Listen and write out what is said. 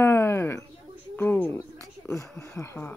Good.